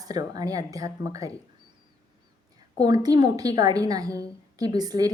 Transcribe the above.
आणि अध्यात्म खरे. कोणती मोठी गाडी नाही की बिसलेरी.